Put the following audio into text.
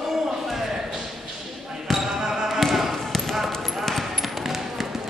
Allez, va, va, va, va, va, va, va.